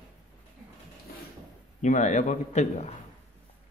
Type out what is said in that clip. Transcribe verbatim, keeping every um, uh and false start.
Nhưng mà lại đâu có cái tự à?